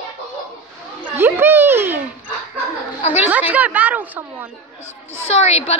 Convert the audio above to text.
Yippee! Let's go battle someone. Sorry, but